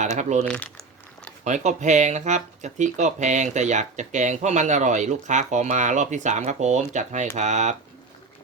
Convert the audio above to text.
นะครับโลนึง หอยก็แพงนะครับกะทิก็แพงแต่อยากจะแกงเพราะมันอร่อยลูกค้าขอมารอบที่3ครับผมจัดให้ครับ